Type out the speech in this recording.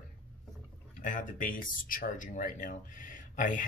I have the base charging right now. I